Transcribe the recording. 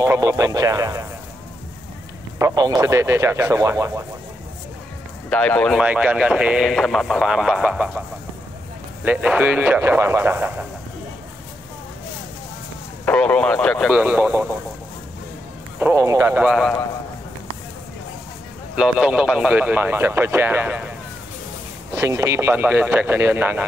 พระผู้เป็นเจ้า พระองค์เสด็จจากสวรรค์ ได้บนไม้กางเขนสำหรับความบาป และฟื้นจากความตาย พระองค์มาจากเบื้องบน พระองค์ตรัสว่า เราต้องบังเกิดใหม่จากพระเจ้า สิ่งที่บังเกิดจากเนื้อหนัง